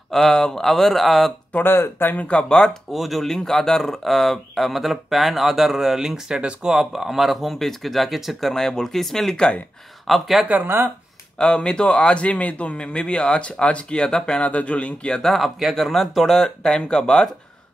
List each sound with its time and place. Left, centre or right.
0.1 s speech: centre
1.6 s speech: left
2.1 s speech: left
2.9 s speech: centre
6.7 s speech: centre
10.0 s speech: centre
11.3 s a man's voice: left
14.4 s speech: left
15.2 s speech: centre
16.6 s a man's voice: centre